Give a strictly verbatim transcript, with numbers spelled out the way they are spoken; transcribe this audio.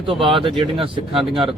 توں بعد جیہڑیاں سکھاں دیاں۔